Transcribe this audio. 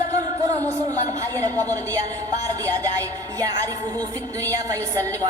যখন কোন মুসলমান ভাইয়ের কবর দিয়া পার দিয়া যায়, ইয়া আরিফুহু ফিদ দুনিয়া ফায়ুসাল্লিমু।